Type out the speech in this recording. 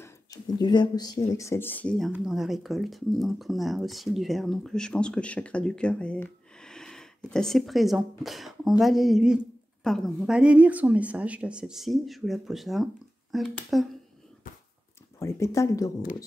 J'avais du vert aussi avec celle-ci, hein, dans la récolte. Donc on a aussi du vert. Donc je pense que le chakra du cœur est assez présent. On va aller lui, pardon, on va aller lire son message de celle-ci. Je vous la pose là. Hop. Pour les pétales de rose.